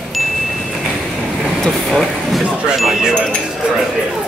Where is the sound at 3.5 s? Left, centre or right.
Centre.